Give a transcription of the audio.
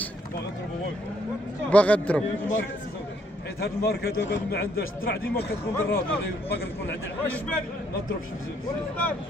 باغا تضرب. باغا تضرب. حيت هاد الماركة دابا ما عندهاش الدرع ديما كتكون ضرابه، البقرة تكون عندها الحليب ما تضربش بزاف.